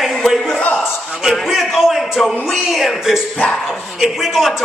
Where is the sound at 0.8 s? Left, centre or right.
Centre.